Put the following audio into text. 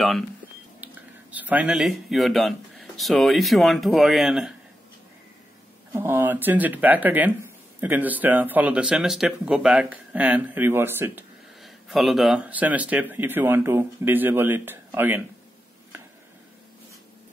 Done. So finally you are done. So if you want to again change it back again, you can just follow the same step, go back and reverse it. Follow the same step if you want to disable it again.